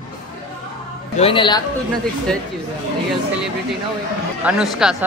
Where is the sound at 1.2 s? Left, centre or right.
Centre.